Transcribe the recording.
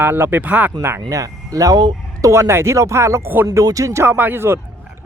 เราไปพากย์หนังเนี่ย แล้วตัวไหนที่เราพากย์แล้วคนดูชื่นชอบมากที่สุด?